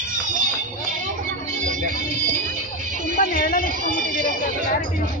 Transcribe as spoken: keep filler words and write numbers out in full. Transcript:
ತುಂಬಾ ನೆರಳಲ್ಲಿ ಇಟ್ಕೊಂಡ್ಬಿಟ್ಟಿದ್ದೀರಾ sir, clarity.